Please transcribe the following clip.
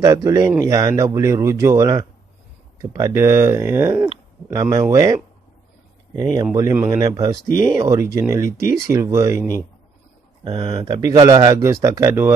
Tak tulen, ya, anda boleh rujuklah kepada, ya, laman web, ya, yang boleh mengenal pasti originality silver ini. Tapi kalau harga setakat